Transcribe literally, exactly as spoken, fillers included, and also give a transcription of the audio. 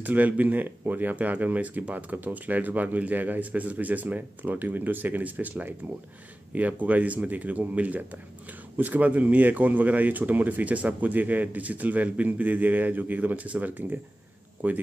Wellbeing है। और यहाँ पे अगर मैं इसकी बात करता हूँ, स्लाइडर बार मिल जाएगा स्पेशल फीचर्स में, floating window, second space, light mode, ये आपको गाइस इसमें देखने को मिल जाता है। उसके बाद में मी अकाउंट वगैरह ये छोटे मोटे फीचर्स आपको दिए गए हैं। डिजिटल वेलबींग भी दे दिया गया है जो कि एकदम अच्छे से वर्किंग है, कोई दिक्कत।